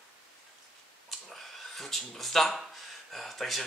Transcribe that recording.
Ruční brzda, takže